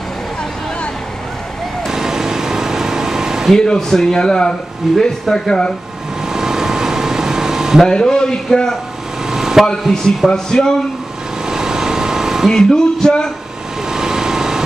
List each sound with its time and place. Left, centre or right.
1.9 s vehicle: centre
3.5 s a man's voice: left
4.9 s speech: centre
5.3 s a man's voice: centre
6.2 s air conditioning: centre
7.8 s a man's voice: centre
9.3 s air conditioning: centre
9.8 s a man's voice: centre
11.4 s vehicle: centre
12.4 s a man's voice: centre
13.9 s vehicle: centre